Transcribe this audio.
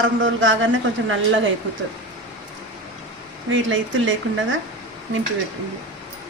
వారం రోజులు కాగానే కొంచెం నల్లగా అయిపోతుంది. ఇట్లా ఇత్తులు లేకుండా నింపి పెట్టింది.